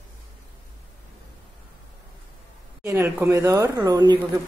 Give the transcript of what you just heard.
Y en el comedor lo único que